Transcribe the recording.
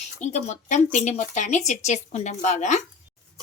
ఇంకా మొత్తం పిండి మొత్తాన్ని సెట్ చేసుకుందాం బాగా.